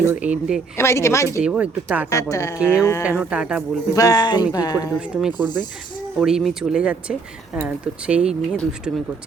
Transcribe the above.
এন্ডে দেবো, একটু টাটা বলো। কেউ কেন টাটা বলবে, দুষ্টুমি কী করে দুষ্টুমি করবে। ওর ইমি চলে যাচ্ছে, তো সেই নিয়ে দুষ্টুমি করছে।